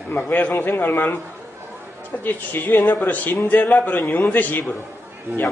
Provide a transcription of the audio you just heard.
མག་པའི་སོང་སེང་ཨལ་མ་ལམ། ཅི་ཞི་ཇུ་ཡིན་ན་པར་ཞིམ་ཙེ་ལ་པར་ཉུང་ཙེ་ཞི་པར། ཡག་